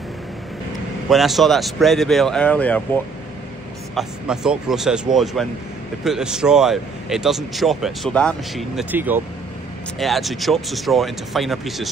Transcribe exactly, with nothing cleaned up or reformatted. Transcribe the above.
When I saw that spreader bale earlier, what I, my thought process was, when they put the straw out, it doesn't chop it. So that machine, the Tegel, it actually chops the straw into finer pieces.